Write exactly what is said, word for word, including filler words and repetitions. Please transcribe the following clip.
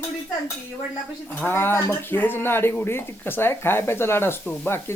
गुढी चालती, वडिलापाशी तसं काही हा मग हेच चालत नाही. नाडीगुडी ती कसं आहे, खाय प्यायचा लाड असतो बाकी.